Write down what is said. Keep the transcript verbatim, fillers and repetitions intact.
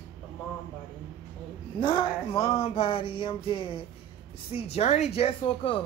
A mom body. Not mom body, I'm dead. See, Journey just woke up.